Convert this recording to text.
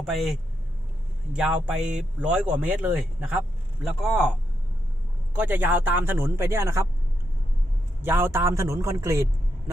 ไป ยาวไป100กว่าเมตรเลยนะครับ แล้วก็จะยาวตามถนนไปเนี่ยนะครับ ยาวตามถนนคอนกรีต